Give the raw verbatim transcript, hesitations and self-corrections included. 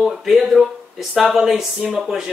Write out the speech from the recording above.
Pedro estava lá em cima com Jesus.